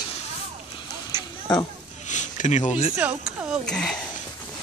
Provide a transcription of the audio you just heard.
Oh. Can you hold it? So cold. Okay.